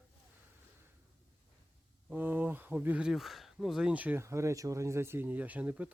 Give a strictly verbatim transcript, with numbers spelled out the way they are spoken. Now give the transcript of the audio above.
О, обігрів. Ну, за інші речі організаційні я ще не питав.